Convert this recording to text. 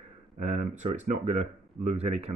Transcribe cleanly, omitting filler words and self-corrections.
So it's not going to lose any kind